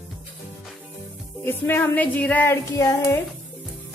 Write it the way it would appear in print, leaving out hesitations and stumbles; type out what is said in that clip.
इसमें हमने जीरा ऐड किया है।